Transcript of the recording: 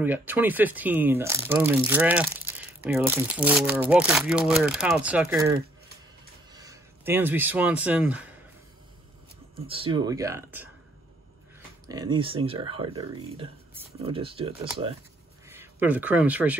We got 2015 Bowman Draft. We are looking for Walker Buehler, Kyle Tucker, Dansby Swanson. Let's see what we got. And these things are hard to read. We'll just do it this way. Go to the Chromes first.